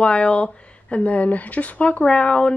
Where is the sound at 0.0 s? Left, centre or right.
Left.